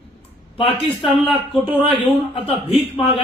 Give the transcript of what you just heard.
पाकिस्तानला कटोरा घेऊन आता भीक मागायला.